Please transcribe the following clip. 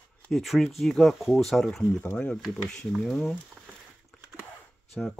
이 줄기가 고사를 합니다. 여기 보시면, 자,